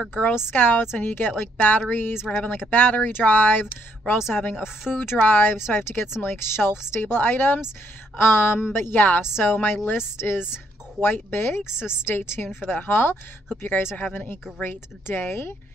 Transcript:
Girl Scouts. I need to get like batteries. We're having like a battery drive. We're also having a food drive. So I have to get some like shelf stable items. But yeah, so my list is quite big. So stay tuned for that haul. Hope you guys are having a great day.